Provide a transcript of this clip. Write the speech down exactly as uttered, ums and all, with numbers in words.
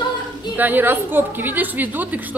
Это они раскопки, видишь, ведут их, что.